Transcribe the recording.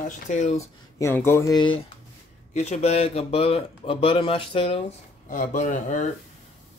Mashed potatoes, you know, go ahead, get your bag of butter mashed potatoes, butter and herb.